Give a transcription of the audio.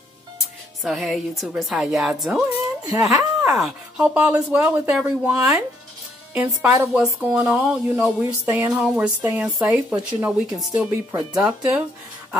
So hey YouTubers, how y'all doing? Hope all is well with everyone. In spite of what's going on, you know, we're staying home, we're staying safe, but you know, we can still be productive.